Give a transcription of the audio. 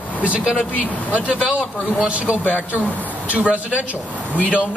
Is it going to be a developer who wants to go back to residential? We don't know.